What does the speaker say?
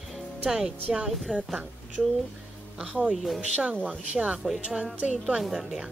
再加一颗挡珠，然后由上往下回穿这一段的两。